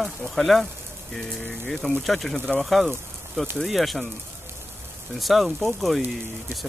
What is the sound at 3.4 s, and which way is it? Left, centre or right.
Speech, centre.